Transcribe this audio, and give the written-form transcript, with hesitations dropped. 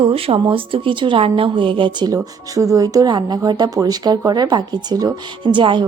সমস্ত কিছু রান্না হয়ে গেছিলো, শুধু ওই তো রান্নাঘরটা পরিষ্কার করার বাকি ছিল। যাই হোক।